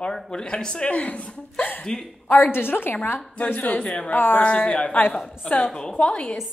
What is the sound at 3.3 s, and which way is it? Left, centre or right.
Speech, left.